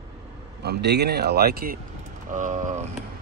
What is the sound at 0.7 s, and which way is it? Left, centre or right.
A man's voice, right.